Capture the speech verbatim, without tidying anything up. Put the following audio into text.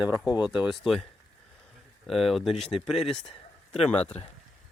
Не враховувати ось той е, однорічний приріст три метри.